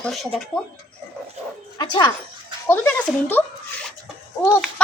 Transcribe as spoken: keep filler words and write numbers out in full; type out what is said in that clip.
খরচা দেখো। আচ্ছা, কত টাকা আছে বন্ধু? ও।